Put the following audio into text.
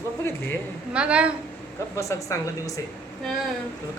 बघितली. मग? गप बस, आज चांगला दिवस आहे. हं. तुला.